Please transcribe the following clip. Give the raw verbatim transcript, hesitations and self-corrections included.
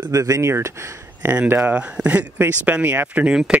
The vineyard, and uh, they spend the afternoon picking.